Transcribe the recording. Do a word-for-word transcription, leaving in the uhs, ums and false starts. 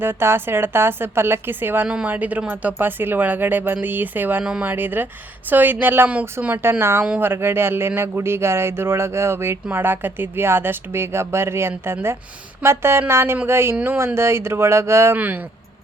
ತಾಸು ಎರಡು ತಾಸು ಪಲ್ಲಕ್ಕಿ ಸೇವಾನೂ ಮಾಡಿದ್ರು, ಮತ್ತು ವಾಪಸ್ ಇಲ್ಲಿ ಒಳಗಡೆ ಬಂದು ಈ ಸೇವಾನೂ ಮಾಡಿದ್ರು. ಸೊ ಇದನ್ನೆಲ್ಲ ಮುಗಿಸೋ ಮಟ್ಟ ನಾವು ಹೊರಗಡೆ ಅಲ್ಲೇನ ಗುಡಿಗ ಇದ್ರೊಳಗೆ ವೇಟ್ ಮಾಡಾಕತ್ತಿದ್ವಿ, ಆದಷ್ಟು ಬೇಗ ಬರ್ರಿ ಅಂತಂದು. ಮತ್ತು ನಾನು ನಿಮ್ಗೆ ಇನ್ನೂ ಒಂದು ಇದ್ರೊಳಗೆ.